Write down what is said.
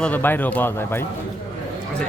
বাইরেও পাওয়া যায় ভাই। আচ্ছা।